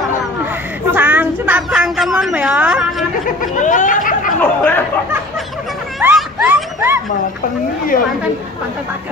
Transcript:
Santap cangkemem ya. Mateng ya. Panten tak.